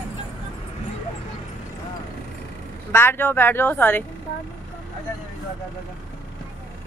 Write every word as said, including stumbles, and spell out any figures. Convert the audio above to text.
बैठ जाओ बैठ जाओ सारे।